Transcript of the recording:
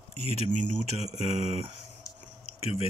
Jede Minute gewinnt.